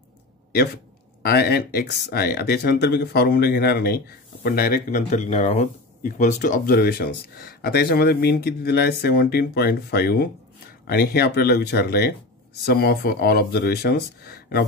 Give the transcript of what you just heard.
Fi and xi. आता याच्यानंतर मी formula घेणार नाही, आपण डायरेक्ट नंतर लिहिणार आहोत, equals to observations. आता याच्यामध्ये मीन किती दिला आहे? 17.5. आणि हे आपल्याला विचारलं आहे sum of all observations. And.